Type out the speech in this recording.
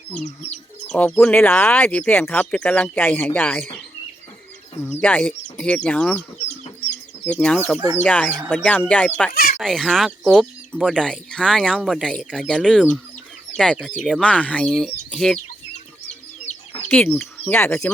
ขอบคุณหลายๆ ที่แฟนคลับเป็นกำลังใจให้ยาย ยายเฮ็ดหยัง เฮ็ดหยังก็เบิ่งยาย บัดยามยายไปหากบบ่ได้ หาหยังบ่ได้ก็อย่าลืม ยายก็สิได้มาให้เฮ็ดกิน ยายก็สิ